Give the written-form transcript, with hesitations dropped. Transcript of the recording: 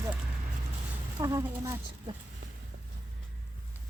Aha hemen çıktı.